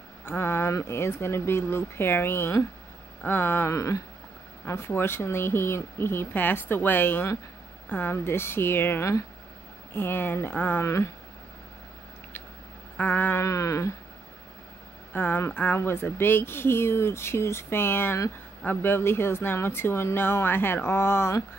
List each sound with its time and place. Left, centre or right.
0.2 s speech: left
10.8 s speech: left
12.9 s a sound: left
13.4 s speech: left
15.1 s speech: left